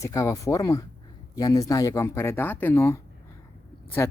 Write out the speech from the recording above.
Цікава форма. Я не знаю, як вам передати, але це.